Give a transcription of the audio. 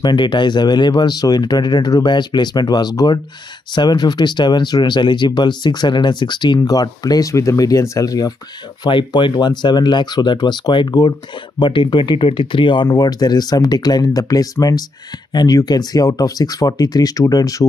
Data is available. So in 2022 batch, placement was good. 757 students eligible, 616 got placed with the median salary of 5.17 lakhs. So that was quite good. But in 2023 onwards, there is some decline in the placements, and you can see out of 643 students who